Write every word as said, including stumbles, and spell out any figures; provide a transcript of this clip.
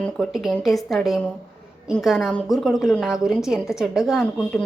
కొట్టి గెంటేస్తాడేమో. ఇంకా నా ముగ్గురు కొడుకులు నా గురించి ఎంత చెడ్డగా అనుకుంటున్నారో.